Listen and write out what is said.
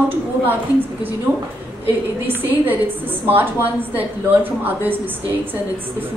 To go about things, because they say that it's the smart ones that learn from others' mistakes and it's the